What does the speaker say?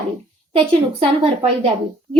त्याची नुकसान भरपाई द्यावी.